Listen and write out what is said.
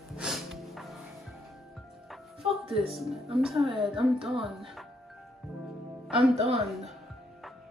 Fuck this, man. I'm tired. I'm done. I'm done.